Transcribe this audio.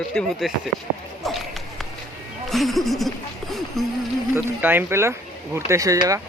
সত্যি ভূত এসছে। তো টাইম পেলে ঘুরতে এসে ওই জায়গা।